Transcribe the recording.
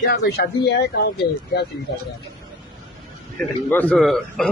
क्या कोई शादी है, कहाँ पे क्या सीन चल रहा है? बस।